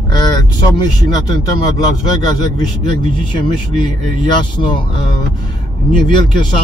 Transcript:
Co myśli na ten temat Las Vegas? Jak widzicie, myśli jasno, niewielkie.